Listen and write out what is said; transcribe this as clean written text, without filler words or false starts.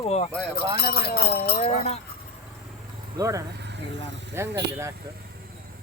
ಲೋಡಣ. ಇಲ್ಲ. ಹೆಂಗಂದೆ ಲಾಸ್ಟ್?